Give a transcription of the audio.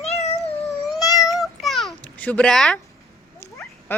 Shubhra.